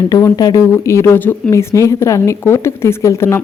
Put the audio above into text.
అంటూ ఉంటాడు. ఈరోజు మీ స్నేహితురాల్ని కోర్టుకు తీసుకెళ్తున్నాం.